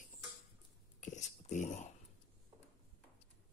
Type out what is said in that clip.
Oke, seperti ini.